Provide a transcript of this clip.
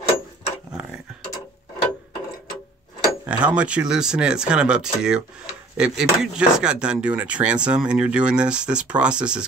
All right. Now how much you loosen it, it's kind of up to you. If you just got done doing a transom and you're doing this, this process is